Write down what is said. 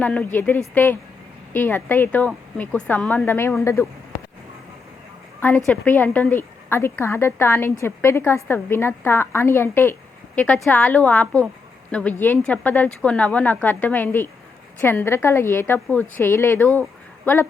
నన్ను ఎదిరిస్తే ఈ అత్తయ్యతో మీకు సంబంధమే ఉండదు అని చెప్పి అంటుంది. అది కాదత్తా, నేను చెప్పేది కాస్త వినత్తా అని అంటే, ఇక చాలు ఆపు, నువ్వు ఏం చెప్పదలుచుకున్నావో నాకు అర్థమైంది. చంద్రకళ ఏ తప్పు చేయలేదు, వాళ్ళ.